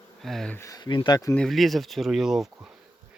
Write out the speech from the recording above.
Він так не влізе в цю роїловку.